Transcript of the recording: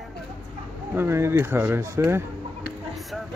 და მიდიხარ ესე.